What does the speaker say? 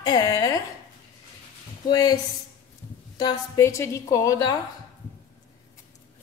È questa specie di coda.